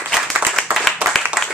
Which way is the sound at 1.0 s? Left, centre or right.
Right.